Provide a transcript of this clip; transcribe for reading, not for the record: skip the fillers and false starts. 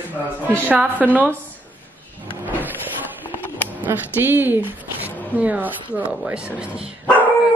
Die scharfe Nuss. Ach, die. Ja, so, boah, ich ist richtig.